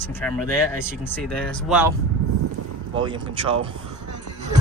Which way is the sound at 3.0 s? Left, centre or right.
Centre.